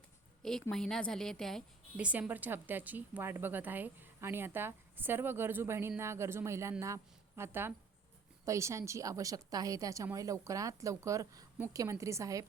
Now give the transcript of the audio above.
एक महिना झाले ते आहे डिसेंबरच्या हप्त्याची वाट बघत आहे आणि आता सर्व गरजू बहिणींना, गरजू महिलांना आता पैशांची आवश्यकता आहे. त्याच्यामुळे लवकरात लवकर मुख्यमंत्री साहेब.